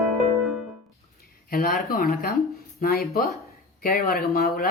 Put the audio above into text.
எல்லாருக்கும் வணக்கம். நான் இப்போது கேழ்வரகு மாவுல.